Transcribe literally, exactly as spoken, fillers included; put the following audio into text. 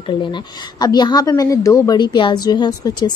कर लेना है। अब यहाँ पे मैंने दो बड़ी प्याज जो है उसको अच्छे।